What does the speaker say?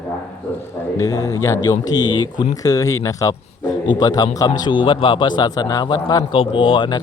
หรือญาติโยมที่คุ้นเคยนะครับ อุปถัมภ์ค้ำชูวัดวาพระศาสนาวัดบ้านกวนะ